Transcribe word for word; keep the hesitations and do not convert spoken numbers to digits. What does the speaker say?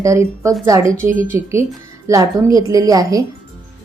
इतपत जाडीची ही चिक्की लाटून घेतलेली आहे.